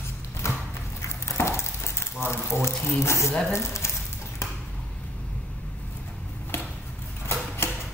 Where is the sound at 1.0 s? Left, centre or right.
Left.